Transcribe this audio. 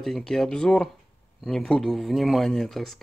Кратенький обзор, не буду внимание, так сказать.